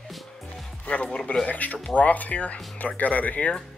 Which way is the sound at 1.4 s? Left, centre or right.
Left.